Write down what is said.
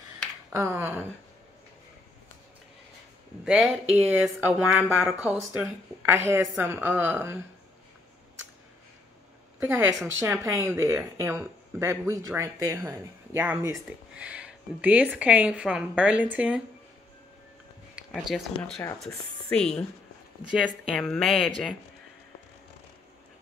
That is a wine bottle coaster. I had some, I think I had some champagne there, and baby, we drank that, honey. Y'all missed it. This came from Burlington. I just want y'all to see. Just imagine.